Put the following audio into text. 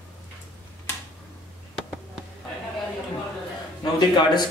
Now the card is